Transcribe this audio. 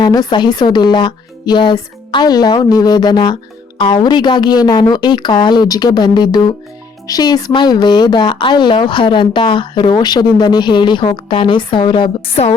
ನಾನು ಸಹಿಸೋದಿಲ್ಲ. Yes, I love Nivedana. ಅವರಿಗಾಗಿಯೇ ನಾನು ಈ ಕಾಲೇಜಿಗೆ ಬಂದಿದ್ದು. She is my Veda, I love her ಅಂತ ರೋಷದಿಂದನೇ ಹೇಳಿ ಹೋಗ್ತಾನೆ ಸೌರಭ್.